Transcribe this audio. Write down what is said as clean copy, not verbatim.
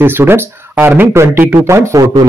students earning 22.42.